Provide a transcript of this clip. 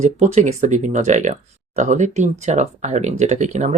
যে পচে গেছে বিভিন্ন জায়গা, তাহলে tincture of iodine, যেটাকে কিনা আমরা